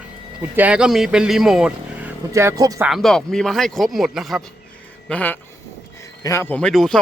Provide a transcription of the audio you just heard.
กุญแจก็มีเป็นรีโมทกุญแจครบ 3 ดอกมีมาให้ครบหมดนะครับ นะฮะ นะฮะผมให้ดูซอก